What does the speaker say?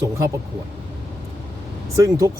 ส่งเข้าประกวด ซึ่งทุก